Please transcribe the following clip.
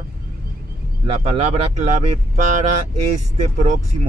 La palabra clave para este próximo.